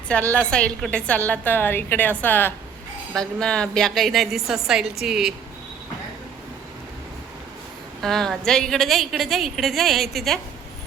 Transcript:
चालला साहिल, कुठे चालला तर इकडे असा बघ ना, बॅगही नाही दिसत साहिलची. हा, जा इकडे, जा इकडे, जा इकडे, जा इथे जा.